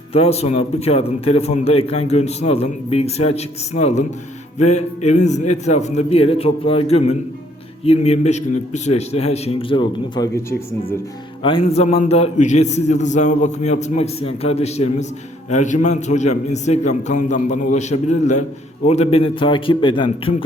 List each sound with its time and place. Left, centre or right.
0.1 s a man's voice: left
11.4 s a man's voice: left